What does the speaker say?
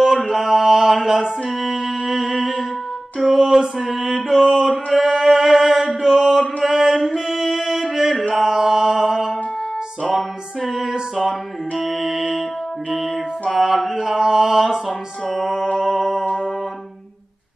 La La Si Do Si Do Re Do Re Mi Re La Son Si Son Mi Mi Fa La Son Son.